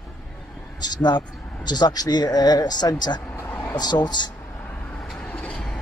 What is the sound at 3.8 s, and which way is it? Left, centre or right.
Speech, left.